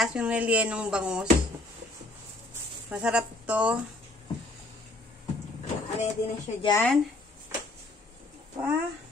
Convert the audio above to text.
Yung rellenong bangus. Masarap to. Ready na siya dyan. Pa.